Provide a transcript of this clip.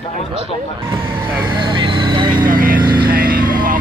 So it's been very, very entertaining. Well.